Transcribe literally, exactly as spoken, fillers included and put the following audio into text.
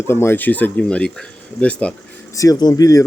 Там мають шістдесят днів на рік. Десь так. Всі автомобілі.